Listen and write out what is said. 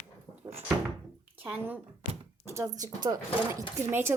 Dur. Kendimi birazcık da yana ittirmeye çalışıyorum.